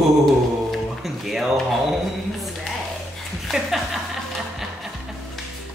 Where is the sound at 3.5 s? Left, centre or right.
Centre.